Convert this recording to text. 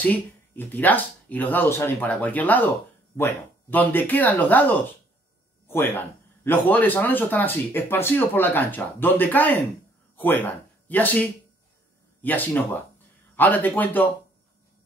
Así y tirás y los dados salen para cualquier lado. Bueno, donde quedan los dados, juegan. Los jugadores de San Lorenzo están así, esparcidos por la cancha. Donde caen, juegan. Y así nos va. Ahora te cuento.